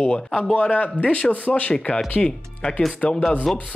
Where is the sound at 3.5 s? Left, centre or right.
Centre.